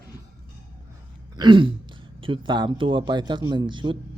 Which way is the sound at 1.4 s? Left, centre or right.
Centre.